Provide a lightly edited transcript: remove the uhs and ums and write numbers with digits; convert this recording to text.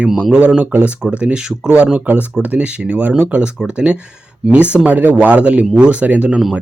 ಮಂಗಳವಾರನೂ ಕಳಿಸ್ಕೊಡ್ತೀನಿ, ಶುಕ್ರವಾರನೂ ಕಳಿಸ್ಕೊಡ್ತೀನಿ, ಶನಿವಾರನೂ ಕಳಿಸ್ಕೊಡ್ತೀನಿ. ಮಿಸ್ ಮಾಡಿದರೆ ವಾರದಲ್ಲಿ 3 ಸರಿ ಅಂತೂ ನಾನು.